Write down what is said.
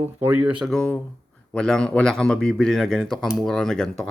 4 years ago, wala kang mabibili na ganito kamura na ganito.